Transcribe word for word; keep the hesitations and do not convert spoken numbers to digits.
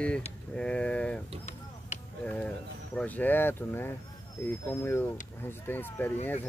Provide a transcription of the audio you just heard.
É, é, projeto, né? E como eu, a gente tem experiência.